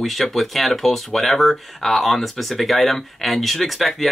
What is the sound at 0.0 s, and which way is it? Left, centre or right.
Speech, centre.